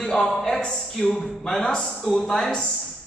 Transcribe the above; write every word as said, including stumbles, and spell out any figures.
Of x cubed minus two times.